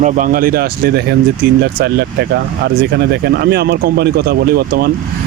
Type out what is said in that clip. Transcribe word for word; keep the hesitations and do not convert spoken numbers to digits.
আমরা বাঙালিরা আসলে দেখেন যে তিন লাখ চার লাখ টাকা। আর যেখানে দেখেন, আমি আমার কোম্পানির কথা বলি, বর্তমান।